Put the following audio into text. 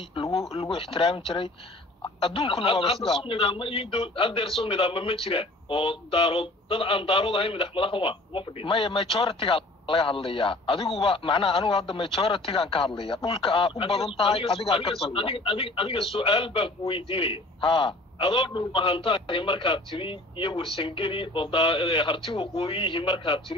Lagu ixtiraami jiray. Adduunkuna waaba sidaa. Nidaamo iyo haddeer soo nidaamo ma jiraan oo Daarood, dad aan Daarood ahayn madax madaxa uma fadhiya. Maya, majority-ga laga hadlayaa. Adiguba macnaha anigu hadda majority-gaan ka hadlaya, dhulka aa u badan tahay adigaa ka taliya. Adiga su'aal baan ku weydiinaya. Haa. Adoo Dhulbahantahay markaad tiri iyo Warsangeli oo Harti Waqooyihii markaad tiri.